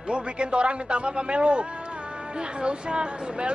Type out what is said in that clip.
Gue bikin tuh orang minta maaf sama lu. Ya, nggak usah. Lebih.